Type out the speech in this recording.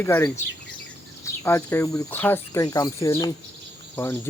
કરીને આજ કંઈ એવું બધું ખાસ કંઈ કામ છે નહીં, પણ.